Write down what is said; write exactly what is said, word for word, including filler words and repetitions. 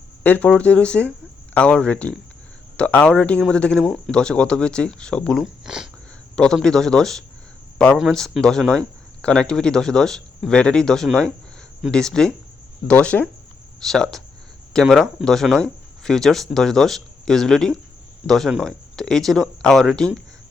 এর পরবর্তী রয়েছে আওয়ার রেটিং। তো আওয়ার রেটিংয়ের মধ্যে দেখে নেব দশে কত পেয়েছে সবগুলো। প্রথমটি দশে দশ, পারফরমেন্স দশে নয়, কানেক্টিভিটি দশে দশ, ব্যাটারি দশে নয়, ডিসপ্লে দশে সাত, ক্যামেরা দশে নয়, ফিচার্স দশে দশ, ইউজবিলিটি দশে নয়। তো এই ছিল আওয়ার রেটিং।